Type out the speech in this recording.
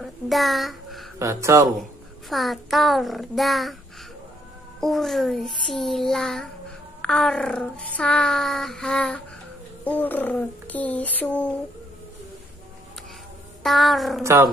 Fataru. Fatarda. Ursila. Arsaha. Urkisu. Tar.